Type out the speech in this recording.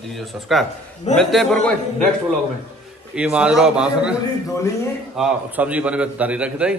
दीजिए सब्सक्राइब। मिलते हैं फिर कोई नेक्स्ट व्लॉग में। ये माजरा बांस। हाँ, सब्जी बनवे धरी रख दई।